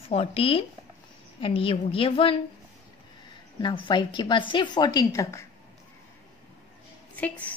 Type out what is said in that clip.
14 and ये हो गया 1। Now 5 के बाद से 14 तक 6।